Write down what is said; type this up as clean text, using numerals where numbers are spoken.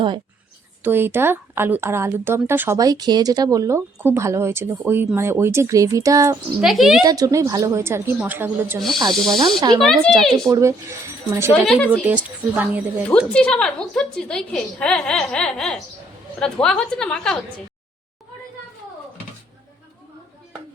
হয়। তো এইটা আলু আর আলুর দমটা সবাই খেয়ে যেটা বললো খুব ভালো হয়েছিল। ওই মানে ওই যে গ্রেভিটার জন্যই ভালো হয়েছে আর কি, মশলাগুলোর জন্য। কাজু বাদাম চারমগজ যাতে পড়বে মানে সেটাকেই পুরো টেস্টফুল বানিয়ে দেবে একদম। ধুচ্ছিস আবার মুখ ধুচ্ছিস দই খেয়ে? হ্যাঁ হ্যাঁ হ্যাঁ হ্যাঁ, ওটা ধোয়া হচ্ছে না মাখা হচ্ছে?